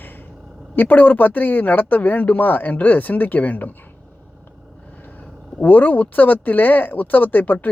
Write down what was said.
இப்படி ஒரு பத்திரிகை நடத்த வேண்டுமா என்று சிந்திக்க வேண்டும். ஒரு உற்சவத்தை பற்றி.